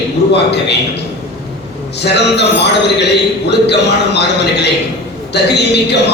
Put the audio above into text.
உருவாக்க வேண்டும். சிறந்த மாணவர்களை, ஒழுக்கமான மாணவர்களை, தகுதிமிக்க.